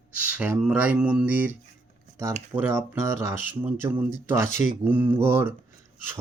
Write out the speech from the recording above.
শ্যামরায় মন্দির, তারপরে আপনার রাসমঞ্চ মন্দির তো আছেই, গুমগড়।